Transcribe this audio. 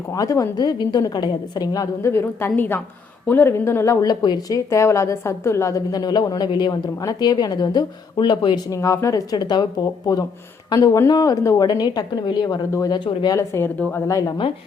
அது வந்து விந்தணு கிடையாது, சரிங்களா? அது வந்து வெறும் தண்ணி தான். உள்ள ஒரு விந்தணுலாம் உள்ளே போயிடுச்சு, தேவையில்லாத சத்து இல்லாத விந்தணுலாம் ஒன்று ஒன்று வெளியே வந்துடும். ஆனால் தேவையானது வந்து உள்ளே போயிடுச்சு. நீங்கள் half an hour rest எடுத்தாவே போதும். அந்த ஒன்றா இருந்த உடனே டக்குன்னு வெளியே வர்றதோ ஏதாச்சும் ஒரு வேலை செய்கிறதோ அதெல்லாம் இல்லாமல்.